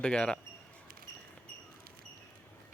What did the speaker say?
കയറാം.